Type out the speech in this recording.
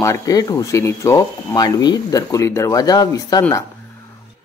Market, Huseni ચોક, માંડવી, દરકોલી દરવાજા વિસ્તારના.